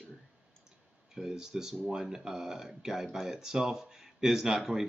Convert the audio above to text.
Because this one guy by itself is not going